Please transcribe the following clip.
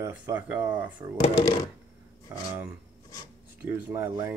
Fuck off or whatever. Excuse my language.